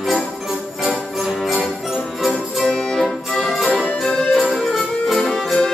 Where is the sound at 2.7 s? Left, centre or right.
Centre.